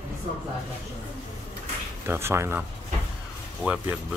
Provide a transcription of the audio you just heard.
Ta fajna łeb jakby.